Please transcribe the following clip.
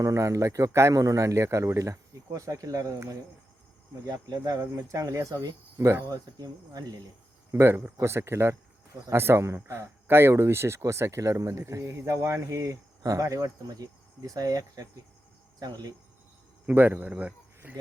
म्हणून आणला किंवा काय म्हणून आणली या कालवडीला? ही कोसा खिल्लार म्हणजे म्हणजे आपल्या दारात म्हणजे चांगली असावी गावासाठी आणलेली. बरं बरं कोसा खिलार कोसा असावा म्हणून. हा. काय एवढं विशेष कोसा खिलारमध्ये काय? म्हणजे हिचा वाण हे भारी वाटतं, म्हणजे दिसाय ॲट्रॅक्टिव्ह चांगली. बरं बरं बरं.